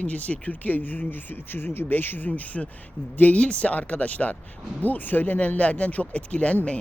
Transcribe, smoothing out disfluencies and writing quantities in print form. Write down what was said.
Türkiye 100.sü, 300. 500.sü değilse arkadaşlar, bu söylenenlerden çok etkilenmeyin.